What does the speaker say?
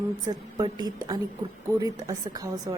चटपटीत आणि कुरकुरीत असं खावंसं.